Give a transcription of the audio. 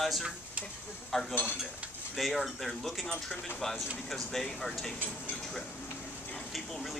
Are going there. They're looking on TripAdvisor because they are taking a trip. People really